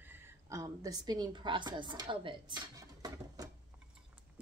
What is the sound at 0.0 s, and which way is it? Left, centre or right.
A woman's voice, centre.